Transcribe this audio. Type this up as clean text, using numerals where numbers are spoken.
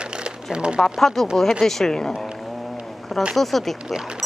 이제 뭐 마파두부 해 드시는 그런 소스도 있고요.